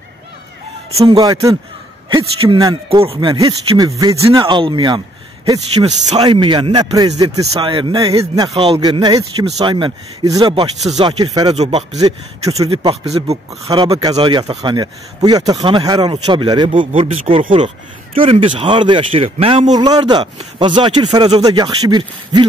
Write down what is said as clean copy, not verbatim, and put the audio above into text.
Sumqayıtın heç kimdən qorxmayan, heç kimi vecinə almayan, heç kimi saymayan, nə prezidenti sayır, nə xalqı, nə heç kimi saymayan icra başçısı Zakir Fərəcov bax bizi köçürdü, bax bizi bu xaraba qəzalı yataqxanaya. Bu yataqxana hər an uça bilər. Biz qorxuruq. Görün biz harda yaşayırıq. Məmurlar da, bax Zakir Fərəcovda yaxşı bir villa.